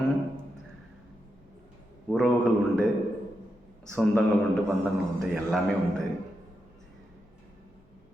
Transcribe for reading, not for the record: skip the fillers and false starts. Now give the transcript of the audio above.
உறவுகள் உண்டு, சொந்தங்கள் உண்டு, பந்தங்கள் உண்டு, எல்லாமே உண்டு.